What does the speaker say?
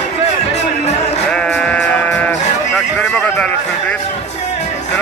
Εντάξει, δεν είμαι ο κατάλληλος κριτής.